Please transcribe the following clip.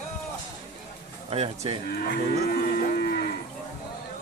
Ayah C.